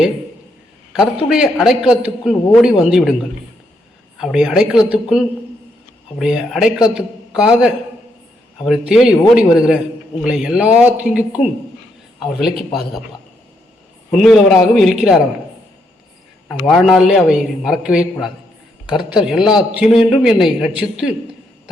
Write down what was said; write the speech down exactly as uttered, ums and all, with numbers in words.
கர்த்தருடைய அடைக்கலத்துக்குள் ஓடி வந்து விடுங்கள். அவருடைய அடைக்கலத்துக்குள், அவருடைய அடைக்கலத்துக்காக அவரை தேடி ஓடி வருகிற உங்களை எல்லா தீங்குக்கும் அவர் விலக்கி பாதுகாப்பார். உண்மையுள்ளவராகவும் இருக்கிறார் அவர். நம் வாழ்நாளிலே அவை மறக்கவே கூடாது. கர்த்தர் எல்லா தீமையின்றும் என்னை ரட்சித்து.